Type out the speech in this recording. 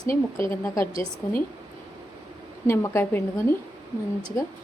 ముక్కల కింద కట్ చేసుకుని నిమ్మకాయ పిండుకొని మంచిగా.